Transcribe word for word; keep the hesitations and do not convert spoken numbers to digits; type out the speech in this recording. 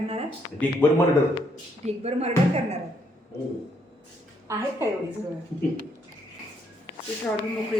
करणार आहे? ढीगभर murder. ढीगभर murder करणार आहे. आहेत का एवढी सोय? ती ट्रॉली मोकळी.